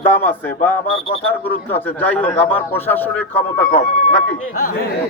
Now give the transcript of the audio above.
দাম আছে বা আমার কথার গুরুত্ব আছে, যাই হোক আমার প্রশাসনিক ক্ষমতা কম নাকি?